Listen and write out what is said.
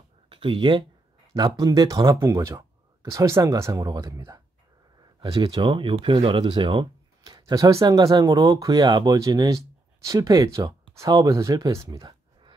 그러니까 이게 나쁜데 더 나쁜 거죠. 설상가상으로가 됩니다. 아시겠죠? 이 표현 알아두세요. 자, 설상가상으로 그의 아버지는 실패했죠. 사업에서 실패했습니다.